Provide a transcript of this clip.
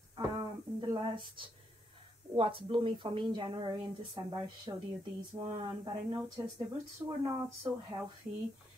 In the last what's blooming for me in January and December, I showed you this one, but I noticed the roots were not so healthy.